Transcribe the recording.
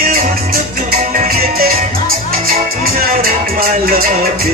Used to do, yeah. Now that my love.